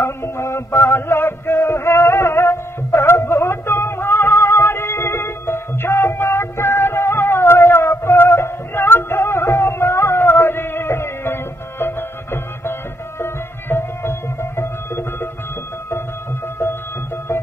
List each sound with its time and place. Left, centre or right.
0.0 s music: left